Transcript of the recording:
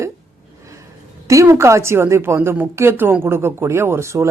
திமுக ஆட்சி வந்து இப்போ வந்து முக்கியத்துவம் கொடுக்கக்கூடிய ஒரு சூழல்.